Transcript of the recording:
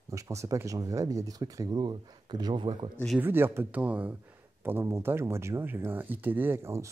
Donc je pensais pas que les gens le verraient, mais il y a des trucs rigolos que les gens voient, quoi. Et j'ai vu d'ailleurs peu de temps pendant le montage, au mois de juin, j'ai vu un iTélé.